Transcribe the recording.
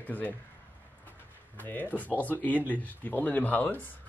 Gesehen? Nee. Das war so ähnlich. Die waren in einem Haus.